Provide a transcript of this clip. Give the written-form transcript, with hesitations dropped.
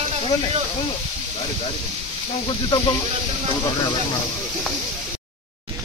కొంచెం.